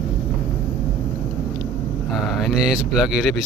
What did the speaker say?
Nah, ini sebelah kiri.